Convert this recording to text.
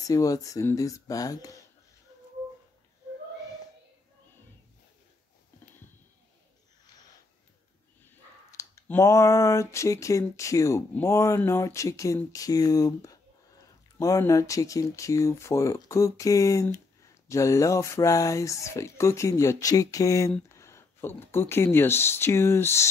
See what's in this bag. More chicken cube, more Knorr chicken cube, more Knorr chicken cube for cooking jollof rice, for cooking your chicken, for cooking your stews.